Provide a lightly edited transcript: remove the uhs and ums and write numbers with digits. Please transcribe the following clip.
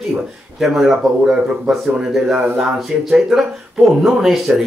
Il tema della paura, della preoccupazione, dell'ansia, eccetera, può non essere.